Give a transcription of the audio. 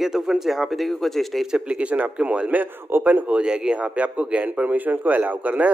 तो फ्रेंड्स यहाँ पे देखिए कुछ इस टाइप से एप्लीकेशन आपके मोबाइल में ओपन हो जाएगी। यहाँ पे आपको ग्रांट परमिशन को अलाउ करना है।